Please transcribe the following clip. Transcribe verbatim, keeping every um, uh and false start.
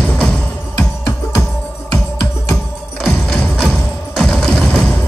(no speech)